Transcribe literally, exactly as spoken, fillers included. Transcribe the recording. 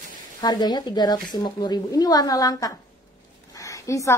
Harganya tiga ratus lima puluh ribu. Ini warna langka. Insya